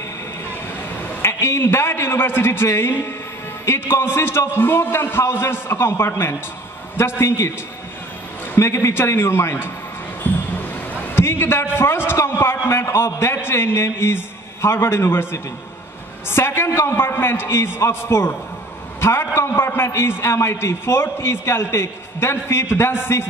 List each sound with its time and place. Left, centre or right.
1.2 s a man's voice: left
8.5 s a man's voice: left
10.3 s basketball bounce: left
11.1 s a man's voice: left
16.3 s a man's voice: left